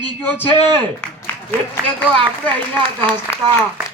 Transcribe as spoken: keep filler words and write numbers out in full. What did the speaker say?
ગયો છે, એટલે તો આપણે અહીંયા હસતા.